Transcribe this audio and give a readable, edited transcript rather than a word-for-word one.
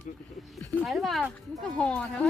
ไปหรือเปล่ามันก็ห่อเถอะ